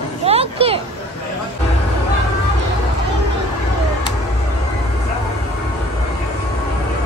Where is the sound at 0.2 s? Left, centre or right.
Centre.